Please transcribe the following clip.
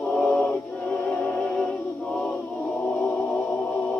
Again no more.